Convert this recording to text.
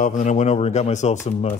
And then I went over and got myself some